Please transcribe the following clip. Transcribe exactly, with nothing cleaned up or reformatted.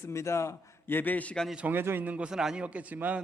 습니다. 예배의 시간이 정해져 있는 것은 아니었겠지만.